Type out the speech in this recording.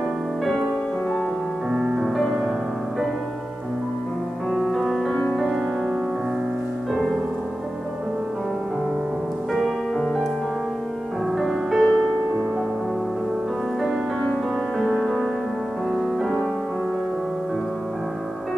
(no speech)